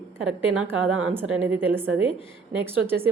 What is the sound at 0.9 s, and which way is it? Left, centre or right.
Speech, right.